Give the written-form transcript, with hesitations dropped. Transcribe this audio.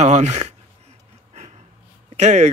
On. Okay.